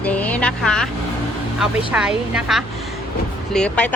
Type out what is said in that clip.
นี้นะคะ เอาไปใช้นะคะ หรือไป